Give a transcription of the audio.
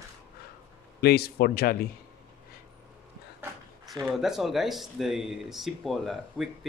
Place for jolly. So that's all guys, the simple quick tip.